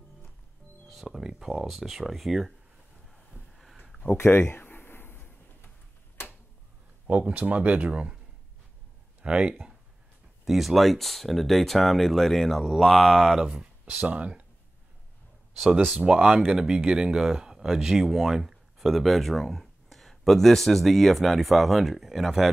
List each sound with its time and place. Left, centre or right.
1.0 s speech: centre
4.2 s a sound: left
7.1 s speech: right
9.2 s speech: right
10.4 s speech: centre
13.4 s speech: centre
13.9 s speech: right
16.0 s speech: centre